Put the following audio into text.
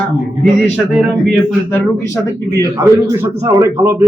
ডিজির সাথে এরকম বিহেভ করে, তার রোগীর সাথে কি বিহেভ? আমি রোগীর সাথে স্যার অনেক ভালো।